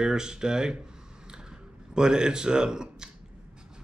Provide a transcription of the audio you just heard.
Today, but it's.